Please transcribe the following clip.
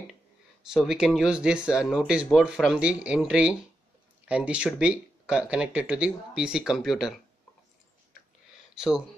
So we can use this notice board from the entry, and this should be connected to the PC computer. So